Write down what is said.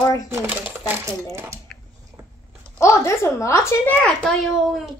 Or he can get stuck in there. Oh, there's a notch in there? I thought you only.